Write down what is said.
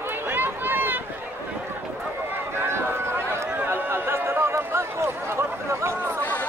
Al de este lado dan blanco, mejor de blanco.